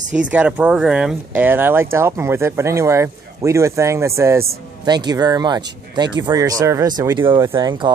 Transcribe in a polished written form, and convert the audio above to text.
He's got a program, and I like to help him with it. But anyway, we do a thing that says, thank you very much. Thank you for your service. And we do a thing called